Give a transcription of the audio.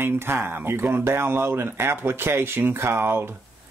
Time. You're going to download an application called